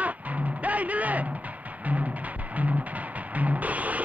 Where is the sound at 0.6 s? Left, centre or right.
Right.